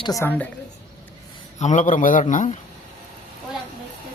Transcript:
Sunday Amalapuram పోదాటనా? పోదాం.